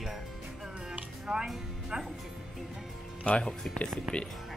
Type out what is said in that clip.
160-70 ปีนะ 160-70 ปี